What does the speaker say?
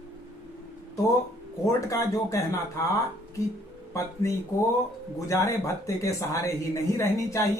तो कोर्ट का जो कहना था कि पत्नी को गुजारे भत्ते के सहारे ही नहीं रहनी चाहिए।